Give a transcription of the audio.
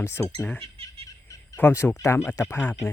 สุขนะ ความสุขตามอัตภาพไง